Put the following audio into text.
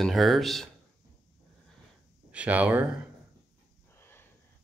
And hers. Shower.